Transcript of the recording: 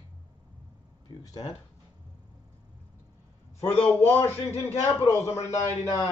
Bjugstad. For the Washington Capitals, number 99,